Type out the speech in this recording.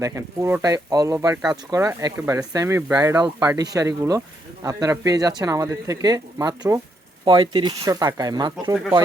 দেখেন পুরোটাই all over কাজ করা, একেবারে semi bridal party শাড়িগুলো আপনারা পেয়ে যাচ্ছেন আমাদের থেকে মাত্র 3500 টাকায়, মাত্র।